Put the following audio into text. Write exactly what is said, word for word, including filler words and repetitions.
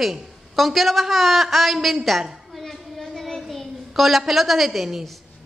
¿Con qué lo vas a, a inventar? Con la pelota de tenis. Con las pelotas de tenis.